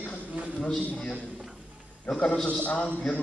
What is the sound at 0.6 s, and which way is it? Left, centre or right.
Speech, left.